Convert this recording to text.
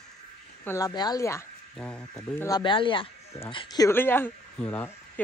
มันลาเบลเลีย มันลาเบลเลีย หิวหรือยัง หิวแล้ว